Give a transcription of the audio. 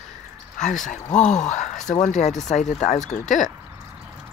I was like, whoa. So one day I decided that I was going to do it.